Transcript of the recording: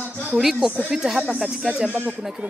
kuliko kupita hapa katikati ambapo kuna